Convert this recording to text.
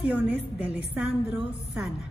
De Alessandro Sanna.